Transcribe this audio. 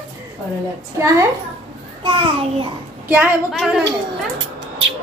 क्या है, क्या है वो खाना है।